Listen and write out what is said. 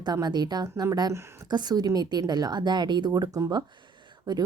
മതി കേട്ടോ. നമ്മുടെ കസൂരി മേത്തി ഉണ്ടല്ലോ, അത് ആഡ് ചെയ്ത് കൊടുക്കുമ്പോൾ ഒരു